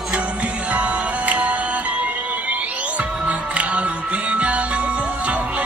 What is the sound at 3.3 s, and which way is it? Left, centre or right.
Music, right.